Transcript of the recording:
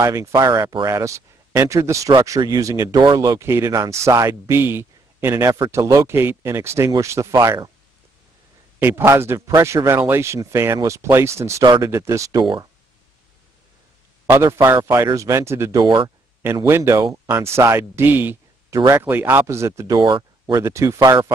Arriving fire apparatus entered the structure using a door located on side B in an effort to locate and extinguish the fire. A positive pressure ventilation fan was placed and started at this door. Other firefighters vented a door and window on side D directly opposite the door where the two firefighters.